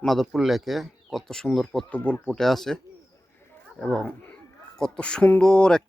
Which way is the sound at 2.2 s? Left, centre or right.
Centre.